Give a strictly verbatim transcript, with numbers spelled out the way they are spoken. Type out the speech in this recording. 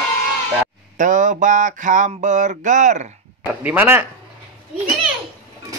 Tebak hamburger. Di mana? Di sini.